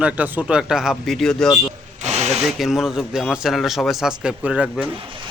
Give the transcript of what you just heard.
একটা ছোটো একটা হাফ ভিডিও দেওয়ার জন্য আপনারা দেখেন মনোযোগ দিয়ে। আমার চ্যানেলটা সবাই সাবস্ক্রাইব করে রাখবেন।